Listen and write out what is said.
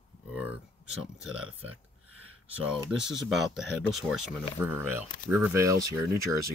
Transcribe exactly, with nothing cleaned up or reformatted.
or something to that effect. So this is about the Headless Horseman of Rivervale. Rivervale's here in New Jersey.